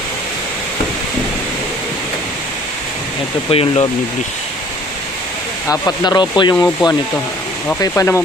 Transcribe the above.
Ito po yung loob ni Bliss. Apat na row po yung upuan nito. Okay pa naman.